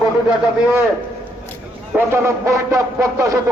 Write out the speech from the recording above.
কোটি টাকা দিয়ে 95টা পদ্মা সেতু।